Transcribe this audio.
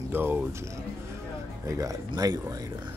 Indulge. They got Knight Rider.